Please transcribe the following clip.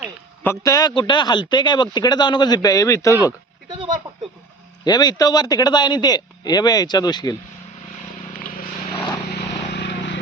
फक्त कुठं हलते काय बघ, तिकडे जाऊ नको जिप्या. हे बी इथंच बघ. तिथेच उभार फक्त तू. हे बी इथं उभार, तिकडे जाय नाही ते. हे बी ह्याच्या दोष गेल.